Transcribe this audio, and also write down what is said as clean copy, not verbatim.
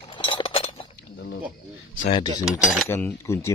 Saya disuruh carikan kunci.